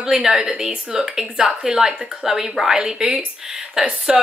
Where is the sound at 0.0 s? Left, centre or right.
Centre.